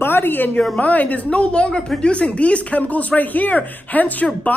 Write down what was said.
Body and your mind is no longer producing these chemicals right here. Hence, your body.